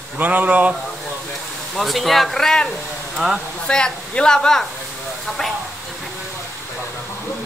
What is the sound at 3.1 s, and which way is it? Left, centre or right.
Speech, centre.